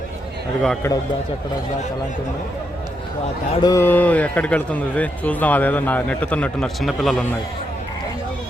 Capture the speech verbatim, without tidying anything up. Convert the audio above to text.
అదిగో అక్కడ ఒక బ్యాచ్, అక్కడ ఒక బ్యాచ్ అలాంటివి ఉన్నాయి. ఆ తాడు ఎక్కడికి వెళ్తుంది ఇది చూద్దాం. అదేదో నా నెట్టుతున్నట్టున్నారు, చిన్నపిల్లలు ఉన్నాయి.